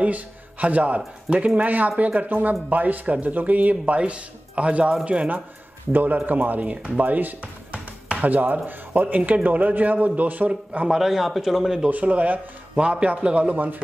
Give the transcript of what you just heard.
22,000, लेकिन मैं यहाँ पे क्या करता हूँ, मैं 22 कर देता हूँ कि ये 22,000 जो है ना डॉलर कमा रही हैं, 22,000। और इनके डॉलर जो है वो 200, हमारा यहाँ पे चलो मैंने 200 लगाया, वहाँ पे आप लगा लो 150।